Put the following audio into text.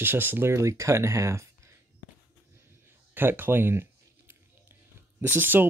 It's just literally cut in half. Cut clean. This is so